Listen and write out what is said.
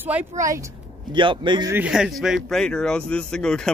Swipe right. Yup, make sure you guys swipe right or else this thing will come.